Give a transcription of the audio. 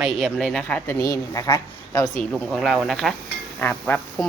ม่เอี่ยมเลยนะคะ ตัวนี้นี่นะคะ เราสีลุมของเรานะคะ ปรับพุ่ม